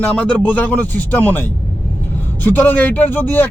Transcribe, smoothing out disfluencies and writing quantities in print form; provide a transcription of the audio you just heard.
না, আমাদের বোঝার কোনো সিস্টেমও নাই। সুতরাং এইটার যদি